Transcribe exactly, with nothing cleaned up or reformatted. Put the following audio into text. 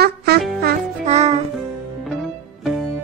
Ha ha ha.